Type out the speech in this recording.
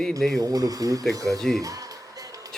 내 영혼을 부를 때까지.